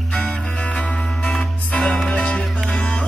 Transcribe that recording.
समझ।